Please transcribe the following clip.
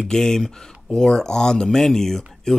Game or on the menu, it will